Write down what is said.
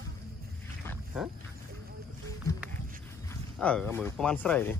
ហ៎អើមើលប្រហែលស្រែនេះ។